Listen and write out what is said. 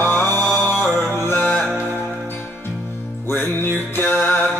Hard life when you got.